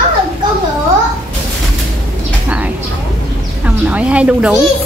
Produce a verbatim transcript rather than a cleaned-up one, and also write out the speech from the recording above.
Con ngựa. Rồi, ông nội hái đu đủ.